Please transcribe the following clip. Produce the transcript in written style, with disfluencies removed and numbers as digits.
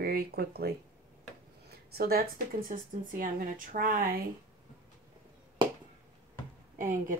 Very quickly. So that's the consistency I'm going to try and get.